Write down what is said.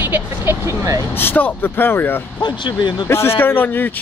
You get for kicking me. Stop the Perrier. Punching me in the This is going on YouTube.